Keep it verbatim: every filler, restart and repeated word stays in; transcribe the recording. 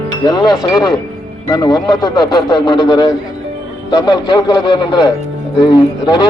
ಎಲ್ಲ ಸೇರಿ ನನ್ನ ಒಮ್ಮತದಿಂದ ಅಭ್ಯರ್ಥಿಯಾಗಿ ಮಾಡಿದ್ದಾರೆ. ತಮ್ಮಲ್ಲಿ ಕೇಳ್ಕೊಳ್ಳೋದೇನೆಂದ್ರೆ, ಈ ರವಿ.